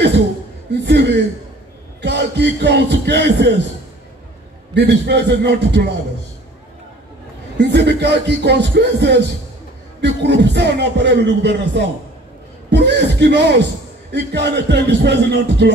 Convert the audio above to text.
Isso, N sibi kal ki konsekuensias di dispezas não tituladas. N sibi kal ki konsekuensias di korupson na aparelhu di governason. Por isso ki nos i ka na ten dispezas não tituladas.